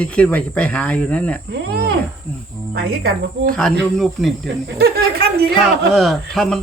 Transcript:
คิดว่าจะไปหาอยู่นั่นเนี่ย ไปคือกันบ่ปู่ คันนุบๆ นี่เดี๋ยวนี้ คันดีแล้ว ถ้ามัน